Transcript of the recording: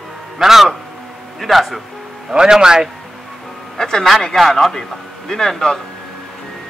Mena o, Judas o. Onye nwe anyị. Eche na anyị gaa na ọ dị ịtọ ndị na ndị ọzọ.